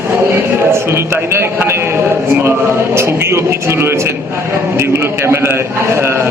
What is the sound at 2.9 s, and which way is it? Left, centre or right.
A man's voice, right.